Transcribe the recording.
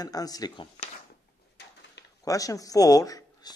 and silicon. Question 4.